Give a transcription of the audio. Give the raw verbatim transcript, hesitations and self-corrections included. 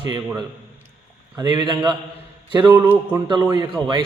చేయకూడదు. అదేవిధంగా చెరువులు, కుంటలు యొక్క వై.